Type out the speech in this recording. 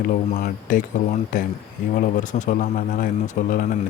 Uma, take your own time. இவ்வளோ வருஷம் சொல்லாமல் இருந்தாலும் இன்னும் சொல்லலைன்னு.